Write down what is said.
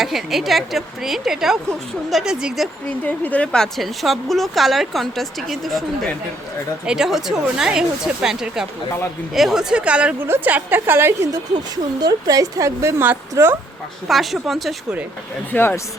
দেখেন এটা একটা প্রিন্ট, এটাও খুব সুন্দর একটা জিগজ্যাগ প্রিন্টের ভিতরে পাচ্ছেন। সবগুলো কালার কন্ট্রাস্টই কিন্তু সুন্দর। এটা হচ্ছে ওড়না, এ হচ্ছে প্যান্টের কাপড়, এ হচ্ছে কালারগুলো, চারটা কালার কিন্তু খুব সুন্দর। প্রাইস থাকবে মাত্র 550 করে। ভিউয়ার্স।